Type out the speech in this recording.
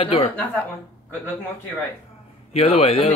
Door. No, not that one. Go, look more to your right. The other way. The other